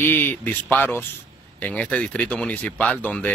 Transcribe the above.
Y disparos en este distrito municipal donde